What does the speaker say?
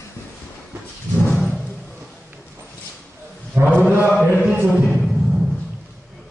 გავიდა ერთი წუთი.